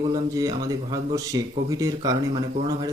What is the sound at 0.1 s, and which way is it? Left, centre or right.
Speech, centre.